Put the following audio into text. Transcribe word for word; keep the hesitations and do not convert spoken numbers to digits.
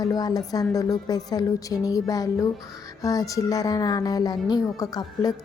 అలసందలు, పెసలు, శనగబ్యాళ్ళు, చిల్లర నాణేలన్నీ ఒక కప్పులో.